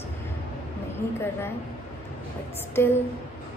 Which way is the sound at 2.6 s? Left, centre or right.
Centre.